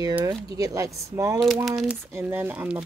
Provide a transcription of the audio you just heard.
You get like smaller ones, and then on the